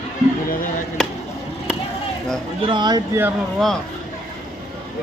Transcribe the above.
வஞ்சிரம் 1200 ரூபா.